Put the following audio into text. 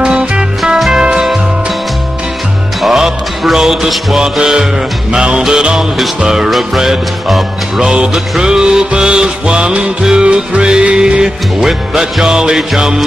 Up rode the squatter, mounted on his thoroughbred. Up rode the troopers, 1, 2, 3, with that jolly jump.